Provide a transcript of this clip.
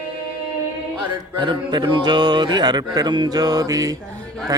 அருட்பெரும் ஜோதி, அருட்பெரும் ஜோதி.